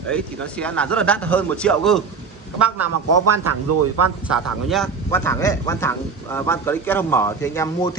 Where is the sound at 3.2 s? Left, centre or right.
Right.